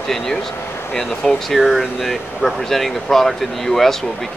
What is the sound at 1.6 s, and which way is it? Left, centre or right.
Speech, centre.